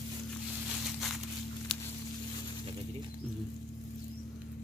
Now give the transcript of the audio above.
Dapat diri.